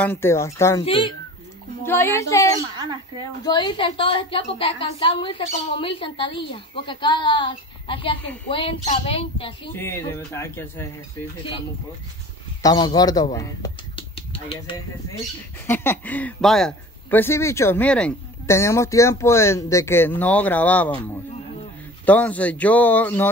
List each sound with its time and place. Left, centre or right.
0.0 s a man's voice: centre
1.9 s a man's voice: centre
9.8 s a man's voice: centre
12.6 s speech: centre
15.6 s a man's voice: centre
22.0 s a man's voice: centre